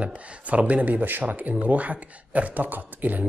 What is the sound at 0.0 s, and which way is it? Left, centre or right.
Speech, right.